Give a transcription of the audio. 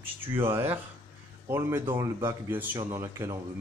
Petit tuyau à air. On le met dans le bac bien sûr dans lequel on veut.